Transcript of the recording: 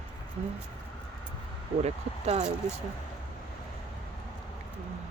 오래 컸다 여기서.